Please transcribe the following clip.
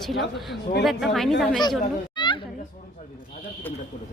ছিল, খুব একটা হয়নি দামের জন্য।